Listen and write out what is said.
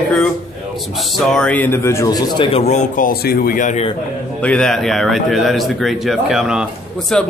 Crew, some sorry individuals. Let's take a roll call, see who we got here. Look at that guy right there. That is the great Jeff Cavanaugh. What's up,